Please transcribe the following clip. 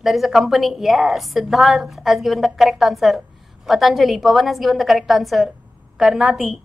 There is a company. Yes, Siddharth has given the correct answer. Patanjali, Pavan has given the correct answer. Karnati,